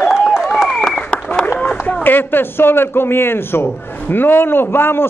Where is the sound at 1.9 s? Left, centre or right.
Left.